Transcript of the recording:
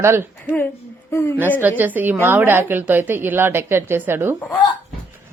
Next వచ్చేసి ఈ మామిడి ఆకులతో అయితే ఇలా డెకరేట్ చేశాడు.